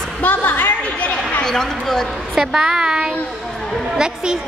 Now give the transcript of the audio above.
Baba, I already did it. Feet on the wood. Say bye. Lexi.